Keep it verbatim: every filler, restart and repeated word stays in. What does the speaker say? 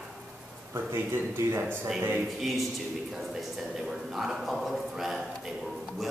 But they didn't do that. Instead They they refused to because they said they were not a public threat, they were well.